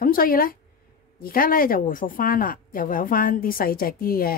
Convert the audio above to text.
咁所以咧，而家咧就回復翻啦，又有翻啲細隻啲嘅。